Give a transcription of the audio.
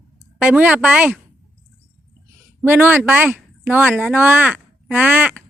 ไปเมือไป เมือนอนไป นอนแล้วเนาะ นะ